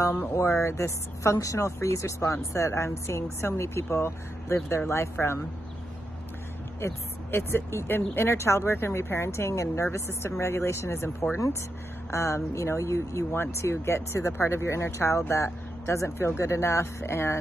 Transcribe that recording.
Or this functional freeze response that I'm seeing so many people live their life from. It's inner child work and reparenting and nervous system regulation is important. You know, you want to get to the part of your inner child that doesn't feel good enough.